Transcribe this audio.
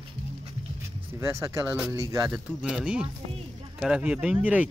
Se tivesse aquela luz ligada tudinho ali, o cara via bem direito.